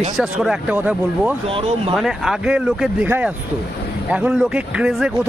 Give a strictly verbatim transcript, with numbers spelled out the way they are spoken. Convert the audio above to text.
বিশ্বাস করো একটা কথা বলবো, মানে আগে লোকে দেখাই আসতো, এখন লোকে ক্রেজে কোথায়।